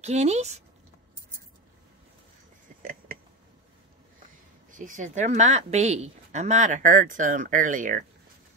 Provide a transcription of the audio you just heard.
Guineas? She said there might be. I might have heard some earlier.